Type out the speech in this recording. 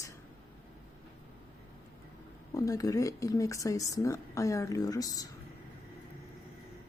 Ona göre ilmek sayısını ayarlıyoruz.